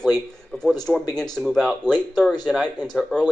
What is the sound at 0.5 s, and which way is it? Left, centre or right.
A man's voice, centre.